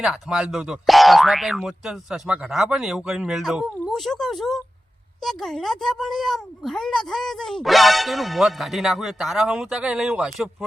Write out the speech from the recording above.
હાથમાં આલી દઉં તો ચશ્મા પહેરીને મોત ચશ્મા ઘટાડવા પડે ને એવું કરીને મેલ દઉં. હું શું કહું છું, એ ગયડા થયા પણ એ આમ ગયડા થયા જ નહીં. આજ તો એનું મોત કાઢી નાખું. એ તારા હમું તકે એટલે હું વાસ્યો.